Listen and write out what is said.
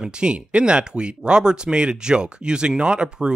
In that tweet, Roberts made a joke using not approved